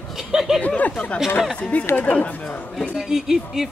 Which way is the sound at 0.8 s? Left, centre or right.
Left.